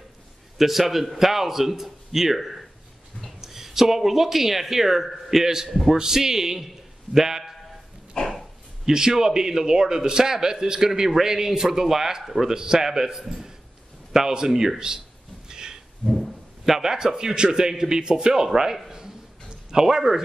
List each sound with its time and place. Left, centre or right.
0.6 s a man's voice: centre
5.0 s a man's voice: centre
5.3 s a man's voice: centre
5.7 s a man's voice: centre
5.9 s a man's voice: centre
8.2 s dog: centre
8.8 s a man's voice: centre
12.4 s a man's voice: right
15.4 s a sound: right
16.0 s dog: centre
16.6 s a man's voice: centre
18.9 s a sound: centre
19.7 s a man's voice: centre